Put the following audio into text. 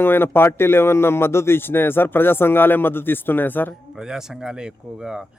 పార్టీలు ఏమన్నా మద్దతు ఇచ్చినాయా సార్? ప్రజా సంఘాలే మద్దతు ఇస్తున్నాయా సార్? ప్రజా సంఘాలే ఎక్కువగా.